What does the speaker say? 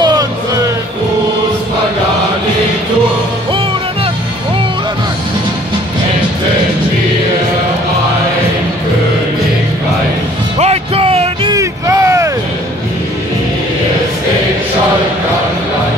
Unsere Fußballgarnitur. Oder nackt, oder nackt. Hätten wir ein Königreich. Ein Königreich! Wie es den Schalkern gleich.